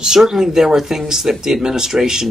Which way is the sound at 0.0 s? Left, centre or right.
Centre.